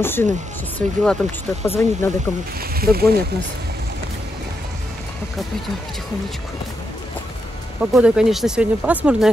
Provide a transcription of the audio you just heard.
Машины. Сейчас свои дела там что-то позвонить надо кому. Догонят нас. Пока пойдем потихонечку. Погода, конечно, сегодня пасмурная.